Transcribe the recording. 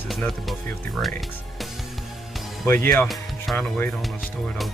It's nothing but filthy rags. But yeah, I'm trying to wait on the store to open.